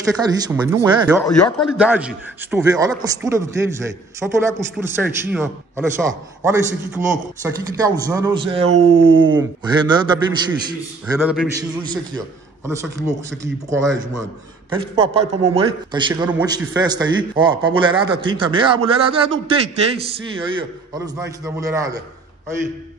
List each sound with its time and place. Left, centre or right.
0.2 s speech: centre
14.8 s speech: centre